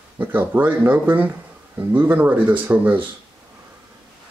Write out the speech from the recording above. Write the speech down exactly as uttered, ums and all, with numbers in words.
Look how bright and open and moving ready this home is.